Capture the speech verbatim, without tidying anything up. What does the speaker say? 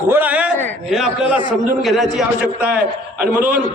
घोळ आहे, हे आपल्याला समजून घेण्याची आवश्यकता आहे. आणि म्हणून.